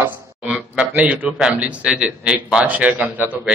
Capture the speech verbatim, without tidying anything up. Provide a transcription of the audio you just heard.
मैं अपने YouTube family से एक बात शेयर करना चाहता हूँ।